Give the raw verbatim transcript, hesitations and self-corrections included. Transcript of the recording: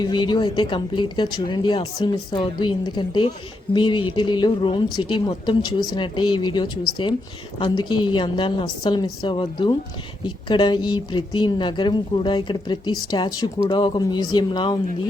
ఈ వీడియో అయితే కంప్లీట్గా చూడండి, అస్సలు మిస్ అవ్వద్దు. ఎందుకంటే మీరు ఇటలీలో రోమ్ సిటీ మొత్తం చూసినట్టే ఈ వీడియో చూస్తే. అందుకే ఈ అందాలను అస్సలు మిస్ అవ్వద్దు. ఇక్కడ ఈ ప్రతి నగరం కూడా, ఇక్కడ ప్రతి స్టాచ్యూ కూడా ఒక మ్యూజియంలా ఉంది.